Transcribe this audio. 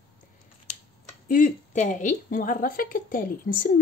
U تاعي معرفة كالتالي، نسمي.